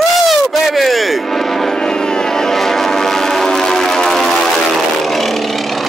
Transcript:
Woo, baby!